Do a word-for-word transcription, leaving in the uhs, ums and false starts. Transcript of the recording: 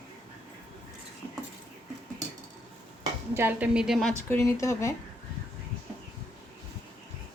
জালটা মিডিয়াম আঁচ করে নিতে হবে।